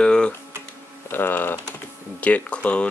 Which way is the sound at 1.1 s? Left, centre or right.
Left.